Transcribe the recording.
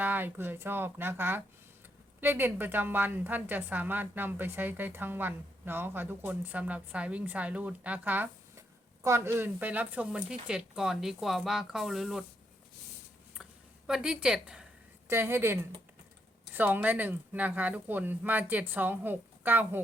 ได้เผื่อชอบนะคะ เลขเด่นประจำวันท่านจะสามารถนำไปใช้ได้ทั้งวันเนาะค่ะทุกคนสำหรับสายวิ่งสายรูดนะคะ ก่อนอื่นไปรับชมวันที่ 7 ก่อนดีกว่าว่าเข้าหรือหลุด วันที่ 7 ใจให้เด่น 2 และ 1 นะคะทุกคนมา 7 2 6 9 6